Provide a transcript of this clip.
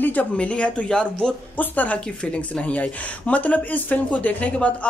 जब मिली है तो यार वो उस तरह की फीलिंग्स नहीं आई। मतलब इस फिल्म को देखने के बाद।